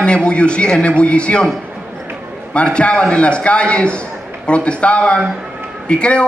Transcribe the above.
En ebullición. Marchaban en las calles, protestaban, y creo